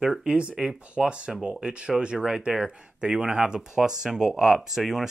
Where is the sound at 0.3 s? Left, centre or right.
Right.